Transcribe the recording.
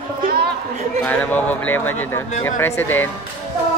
Paano mo problema nyo, no? Yung president.